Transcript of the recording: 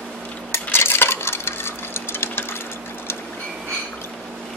(no speech)